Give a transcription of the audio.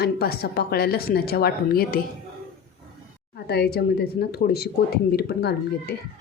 आणि 5-6 पाकळ्या लसणाच्या वाटून घेते. आता याच्यामध्येच ना थोडीशी कोथिंबीर पण घालून घेते.